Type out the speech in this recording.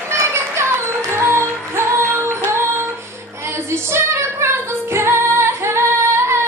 Make it go, ho, ho, ho, as you shoot across the sky.